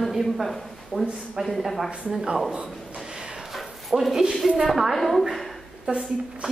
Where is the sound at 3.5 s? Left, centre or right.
Centre.